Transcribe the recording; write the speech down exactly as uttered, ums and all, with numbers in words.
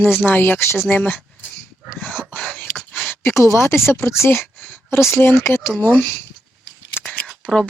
Не знаю, як ще з ними піклуватися про ці рослинки, тому пробую.